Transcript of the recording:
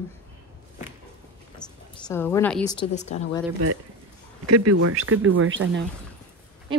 So we're not used to this kind of weather, but could be worse, I know.